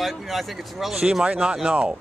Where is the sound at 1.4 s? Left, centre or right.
Centre.